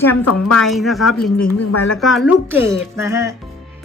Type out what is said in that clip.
แชมป์2ใบนะครับ หลิงหลิง1ใบแล้วก็ลูกเกดนะฮะ